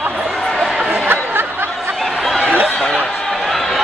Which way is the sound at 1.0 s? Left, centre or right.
Right.